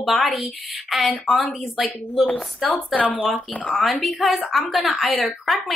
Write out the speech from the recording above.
Body and on these like little stilts that I'm walking on, because I'm gonna either crack my